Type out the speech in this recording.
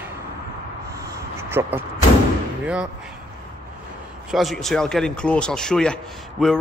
Just drop that. Yeah. So as you can see, I'll get in close. I'll show you. We're